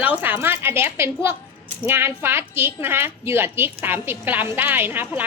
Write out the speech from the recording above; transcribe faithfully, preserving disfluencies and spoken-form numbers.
เราสามารถ adapt เป็นพวกงาน fast jig นะคะเหยื่อ jig สามสิบ กรัมได้นะคะพลัง